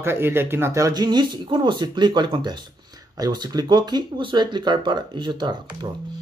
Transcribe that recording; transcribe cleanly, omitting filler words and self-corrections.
Ele aqui na tela de início e quando você clica, olha o que acontece. Aí você clicou aqui e você vai clicar para ejetar água. Pronto.